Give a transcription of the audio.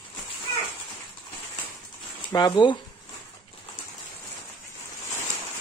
Babu.